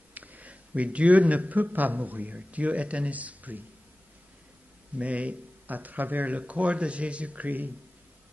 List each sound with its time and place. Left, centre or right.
0.1 s a man's voice: right
4.9 s speech: right